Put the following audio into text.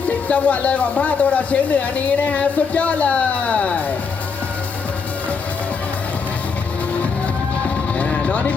10 จังหวัดเลยของภาคตะวันออกเฉียงเหนือนี้นะฮะ สุดยอดเลย น้องที่